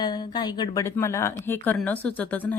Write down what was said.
काही गडबडीत मला हे करणं सुचतच नाही.